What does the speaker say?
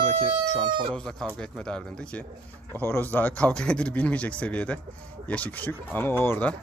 Buradaki şu an horozla kavga etme derdinde ki o horoz daha kavga nedir bilmeyecek seviyede. Yaşı küçük ama o orada.